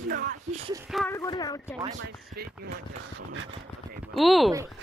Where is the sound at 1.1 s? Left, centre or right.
Centre.